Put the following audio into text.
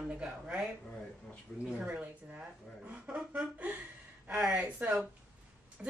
On the go, right? Right, entrepreneur. You can relate to that. Right. All right, so.